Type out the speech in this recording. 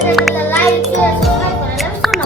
Like, share, subscribe करायला विसरू नका.